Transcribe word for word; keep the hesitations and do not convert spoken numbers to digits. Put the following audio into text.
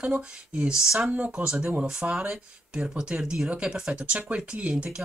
E sanno cosa devono fare per poter dire: ok, perfetto, c'è quel cliente che